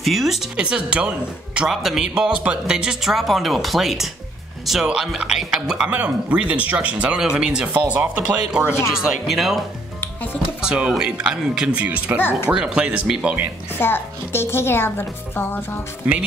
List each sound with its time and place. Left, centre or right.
0.0 s speech: centre
0.6 s speech: centre
1.7 s speech: centre
9.9 s music: left
10.6 s speech: centre
12.2 s a woman's voice: left
12.4 s speech: centre
13.7 s a woman's voice: left